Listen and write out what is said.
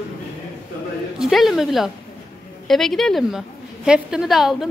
Gidelim mi Bilal? Eve gidelim mi? Heftini de aldım.